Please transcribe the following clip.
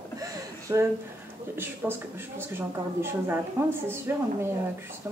Je pense que j'ai encore des choses à apprendre, c'est sûr, mais que justement.